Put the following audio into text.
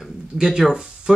Get your foot.